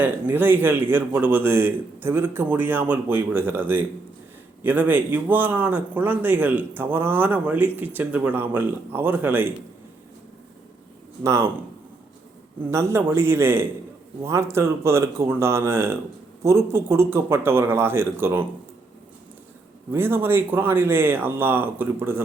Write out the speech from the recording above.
நிலைகள் ஏற்படுவது தவிர்க்க முடியாமல் போய்விடுகிறது. எனவே இவ்வாறான குழந்தைகள் தவறான வழிக்கு சென்று விடாமல் அவர்களை நாம் நல்ல வழியிலே வார்த்தெடுப்பதற்கு உண்டான பொறுப்பு கொடுக்கப்பட்டவர்களாக இருக்கிறோம். வேதமறை குர்ஆனிலே அல்லாஹ் குறிப்பிடுகின்ற.